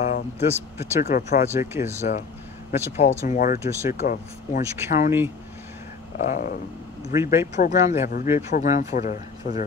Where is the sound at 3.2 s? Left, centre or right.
Left.